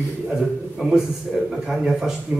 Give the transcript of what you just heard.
Also man kann ja fast